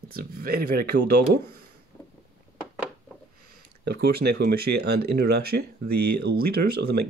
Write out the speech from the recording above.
It's a very, very cool doggo. Of course, Nekomamushi and Inuarashi, the leaders of the